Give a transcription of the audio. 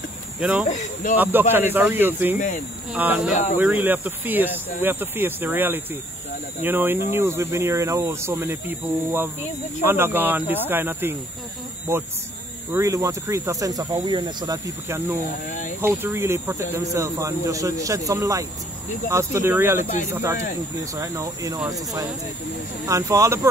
You know, abduction is a real thing, and we really have to face the reality. You know, in the news we've been hearing about so many people who have undergone this kind of thing, but we really want to create a sense of awareness so that people can know how to really protect themselves and just shed some light as to the realities that are taking place right now in our society. And for all the